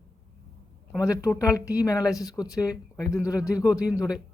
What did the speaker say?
আমাদের total team analysis করছে কয়েকদিন ধরে, দীর্ঘদিন ধরে।